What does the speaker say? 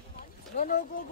No, no, go.